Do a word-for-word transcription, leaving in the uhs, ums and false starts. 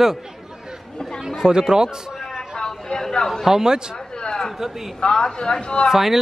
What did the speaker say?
For the Crocs, how much? Final.